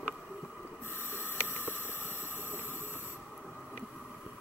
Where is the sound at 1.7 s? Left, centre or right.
Left.